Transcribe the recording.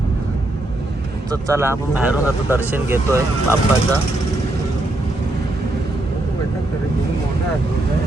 तर चला, आपण बाहेरून जातो, दर्शन घेतोय बाप्पाचा.